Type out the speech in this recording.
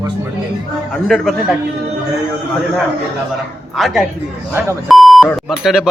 100% ಹಾಕ್ತೀನಿ, ಸರಿನಾ? ಹಾಕಿ ಹಾಕ್ತೀನಿ. ಬರ್ತಡೇ.